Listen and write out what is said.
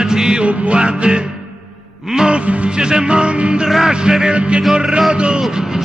I układy. Mówcie, że mądra, że wielkiego rodu.